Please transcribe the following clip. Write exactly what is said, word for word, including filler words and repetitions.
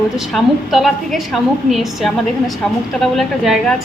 বলছে শামুকতলা থেকে শামুক নিয়ে এসছে। আমাদের এখানে শামুকতলা বলে একটা জায়গা আছে।